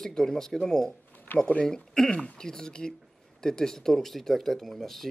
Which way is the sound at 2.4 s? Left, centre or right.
Centre.